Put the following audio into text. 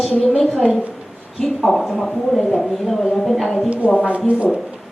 ชีวิตไม่เคยคิดออกจะมาพูดเลยแบบนี้เลยแล้วเป็นอะไรที่กลัวไมค์ที่สุด